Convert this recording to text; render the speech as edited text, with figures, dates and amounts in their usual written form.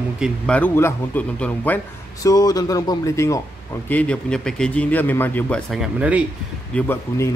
Mungkin barulah untuk tuan-tuan dan puan. So tuan-tuan dan puan boleh tengok, okey, dia punya packaging dia memang dia buat sangat menarik. Dia buat kuning.